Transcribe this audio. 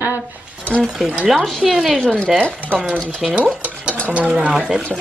Hop, on fait blanchir les jaunes d'œufs, comme on dit chez nous, comme on dit dans la recette.